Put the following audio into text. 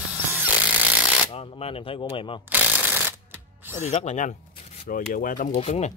Đó, mấy anh em thấy gỗ mềm không? Nó đi rất là nhanh. Rồi giờ qua tấm gỗ cứng này.